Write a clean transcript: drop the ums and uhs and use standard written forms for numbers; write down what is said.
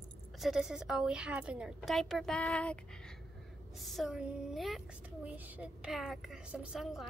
So this is all we have in our diaper bag. So next we should pack some sunglasses.